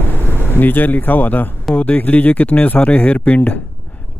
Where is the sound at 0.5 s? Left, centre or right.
Left.